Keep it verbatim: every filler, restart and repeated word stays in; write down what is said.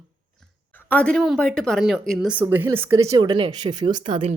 അതിനു മുമ്പായിട്ട് പറഞ്ഞു, ഇന്ന് സുബഹി നിസ്കരിച്ച ഉടനെ ഷെഫി ഉസ്താദിന്റെ.